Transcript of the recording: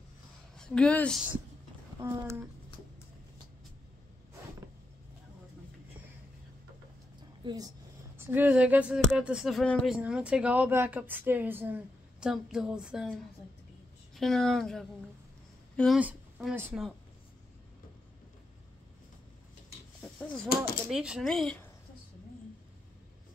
Goose. I love my beach bag. Goose. I got this stuff for no reason. I'm gonna take it all back upstairs and dump the whole thing. Smells like the beach. You know, I'm joking. Let me smell. It doesn't smell like the beach to me. It does to me.